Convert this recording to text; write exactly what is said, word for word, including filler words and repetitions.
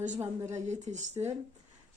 Lojmanlara yetiştim.